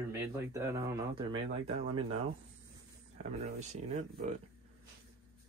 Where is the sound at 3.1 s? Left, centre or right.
Centre.